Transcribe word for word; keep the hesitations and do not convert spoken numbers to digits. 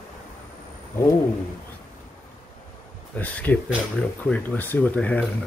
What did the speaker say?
Oh, let's skip that real quick. Let's see what they have in the